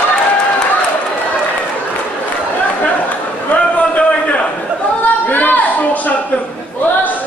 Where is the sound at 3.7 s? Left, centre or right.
Left.